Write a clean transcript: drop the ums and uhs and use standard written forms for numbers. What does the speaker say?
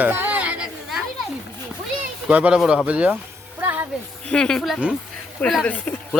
কয় পারা বড় হাফেজিয়া? পুরা হাফেজ। পুরা।